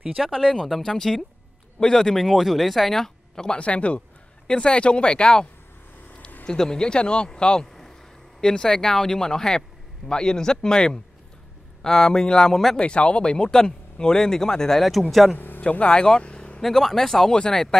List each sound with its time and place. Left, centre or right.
0.2 s speech: centre
3.4 s speech: left; by 12.8 s centre
12.8 s speech: left
14.8 s speech: centre
15.3 s speech: left
15.7 s speech: left
16.6 s speech: centre